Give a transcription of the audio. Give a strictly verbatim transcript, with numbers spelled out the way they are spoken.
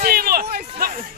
Силу!